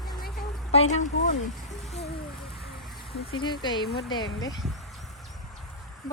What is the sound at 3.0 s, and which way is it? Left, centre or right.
Speech, centre.